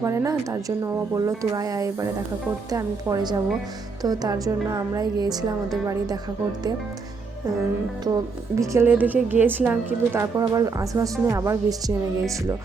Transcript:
পারে না, তার জন্য ও বললো তোরাই আয় এবারে দেখা করতে, আমি পরে যাব। তো তার জন্য আমরাই গিয়েছিলাম ওদের বাড়ি দেখা করতে। তো বিকেলের দিকে গিয়েছিলাম, কিন্তু তারপর আবার আসবার সময় আবার বৃষ্টি নেমে গিয়েছিলো।